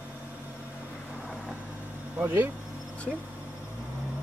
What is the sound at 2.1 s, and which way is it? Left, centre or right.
Speech, right.